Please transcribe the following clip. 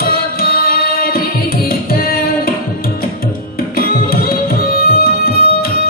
(no speech)